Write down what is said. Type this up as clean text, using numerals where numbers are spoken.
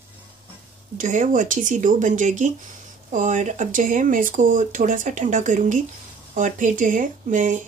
जो है वो अच्छी सी डो बन जाएगी। और अब जो है मैं इसको थोड़ा सा ठंडा करूँगी और फिर जो है मैं।